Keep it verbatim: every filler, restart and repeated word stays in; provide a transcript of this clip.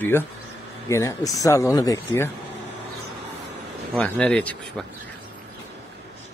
Gene ısrarla onu bekliyor. Bak nereye çıkmış bak.